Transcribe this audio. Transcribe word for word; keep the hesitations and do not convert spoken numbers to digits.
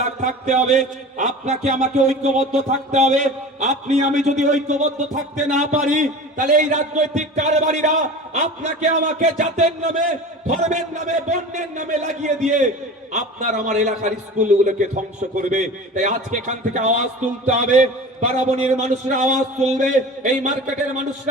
থাকতে হবে, আপনাকে আমাকে ঐক্যবদ্ধ থাকতে হবে। আপনি আমি যদি ঐক্যবদ্ধ থাকতে না পারি, তাহলে এই রাজনৈতিক কারবারিরা আপনাকে আমাকে জাতের নামে, ধর্মের নামে, বর্ণের নামে লাগিয়ে দিয়ে আপনার আমার এলাকার স্কুলগুলোকে ধ্বংস করবে। তাই আজকে এখান থেকে আওয়াজ তুলতে হবে। বারাবনির মানুষরা আওয়াজ তুলবে, এই মার্কেটের মানুষরা।